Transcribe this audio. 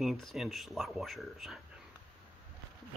Inch lock washers.